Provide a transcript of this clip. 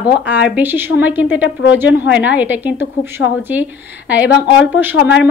আর বেশি সময় কিন্তু এটা প্রয়োজন হয় না, এটা কিন্তু খুব সহজেই এবং অল্প সময়ের।